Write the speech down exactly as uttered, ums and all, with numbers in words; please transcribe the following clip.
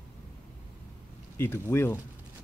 It will.